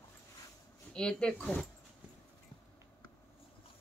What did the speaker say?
ये देखो।